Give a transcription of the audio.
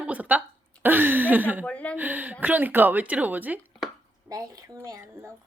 보고 있었다? 내가 몰랐는데. 그러니까 왜 찌려보지? 내 좀이 안 먹어.